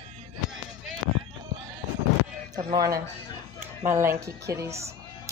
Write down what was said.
Good morning, my lanky kitties.